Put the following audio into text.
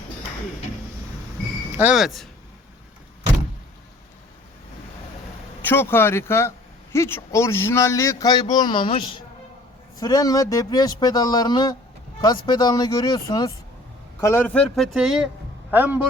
Evet. Çok harika. Hiç orijinalliği kaybolmamış. Fren ve debriyaj pedallarını, gaz pedalını görüyorsunuz. Kalorifer peteği hem